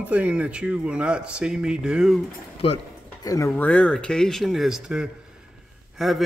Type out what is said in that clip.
One thing that you will not see me do, but in a rare occasion, is to have